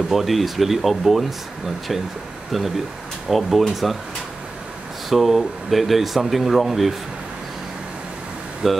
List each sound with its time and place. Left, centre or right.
0.1 s speech: centre
2.5 s speech: centre
5.1 s speech: centre
8.6 s speech: centre